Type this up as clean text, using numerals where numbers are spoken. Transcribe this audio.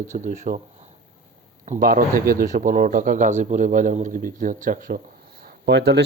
হচ্ছে 212 থেকে 215 টাকা। গাজীপুরে ব্রয়লার মুরগি বিক্রি হচ্ছে 145।